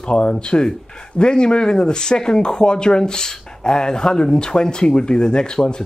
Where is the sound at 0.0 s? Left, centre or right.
Left.